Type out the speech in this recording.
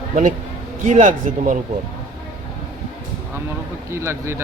মানে কি লাগছে তোমার উপর? আমার উপর কি লাগছে এটা।